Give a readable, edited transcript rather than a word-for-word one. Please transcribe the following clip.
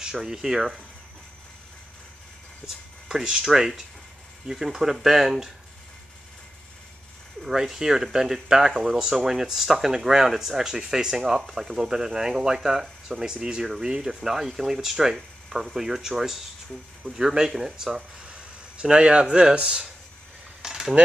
Show you here. It's pretty straight. You can put a bend right here to bend it back a little so when it's stuck in the ground it's actually facing up, like a little bit at an angle like that, so it makes it easier to read. If not, you can leave it straight. Perfectly your choice. You're making it. So now you have this, and then